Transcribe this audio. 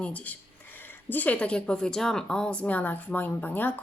Dziś. Dzisiaj, tak jak powiedziałam, o zmianach w moim baniaku.